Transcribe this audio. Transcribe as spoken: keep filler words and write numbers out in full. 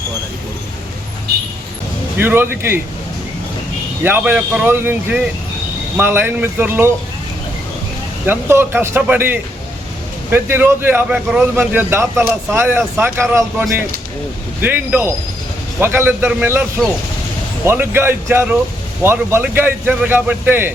కోవాలని కోరుకుంటున్నాను. ఈ రోజుకి యాభై ఒక్క రోజు నుంచి మా లయన్ మిత్రులు ఎంతో కష్టపడి ప్రతిరోజు యాభై ఒక్క రోజు మంది దాతల సహాయ సహకారాలతోని దీంట్లో ఒకళ్ళిద్దరు మిల్లర్సు బలుగ్గా ఇచ్చారు. వారు బలుగ్గా ఇచ్చారు కాబట్టి.